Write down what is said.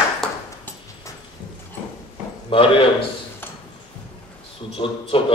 მარიამს სულ ცოტა.